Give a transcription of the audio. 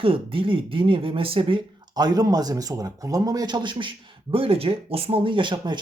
Dili, dini ve mezhebi ayrım malzemesi olarak kullanmamaya çalışmış. Böylece Osmanlı'yı yaşatmaya